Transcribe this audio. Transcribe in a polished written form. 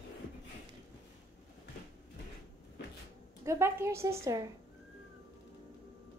Go back to your sister.